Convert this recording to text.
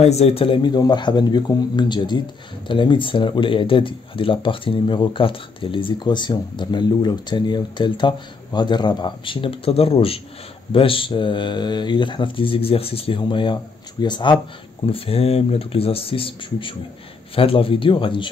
أعزائي التلاميذ، ومرحبا بكم من جديد. تلاميذ السنة الأولى إعدادي، هذه la partie numéro 4 ديال les équations. درنا الأولى والثانية والثالثة وهذه الرابعة. مشينا بالتدرج باش إلا طحنا في des exercices اللي هما شوية صعاب نكونوا فهمنا دوك les astuces بشوي بشوي. في هاد la vidéo غادي.